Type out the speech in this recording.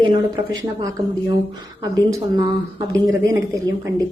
என்னோட ப்ரொஃபஷனை பார்க்க முடியும் அப்படின்னு சொன்னான் அப்படிங்கிறது எனக்கு தெரியும் கண்டிப்பாக.